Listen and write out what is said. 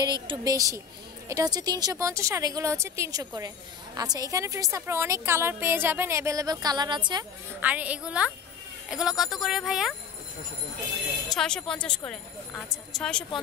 একটু বেশি। এটা হচ্ছে 350 আর এগুলো হচ্ছে 300 করে। আচ্ছা, এখানে ফ্রেন্ডস আপনারা অনেক কালার পেয়ে যাবেন, অ্যাভেলেবেল কালার আছে। আর এগুলো কত করে ভাইয়া? 650 করে। আচ্ছা, 650।